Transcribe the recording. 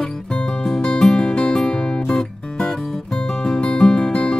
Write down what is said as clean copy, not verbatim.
(no speech)